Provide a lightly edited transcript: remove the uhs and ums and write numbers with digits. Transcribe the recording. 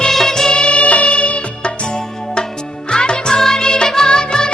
আজ ঘরের বাঁধন।